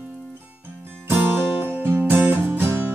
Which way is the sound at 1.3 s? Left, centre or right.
Right.